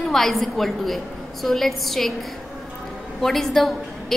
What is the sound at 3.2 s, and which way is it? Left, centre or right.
Speech, centre.